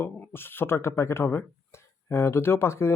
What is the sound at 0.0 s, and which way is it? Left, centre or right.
Speech, left.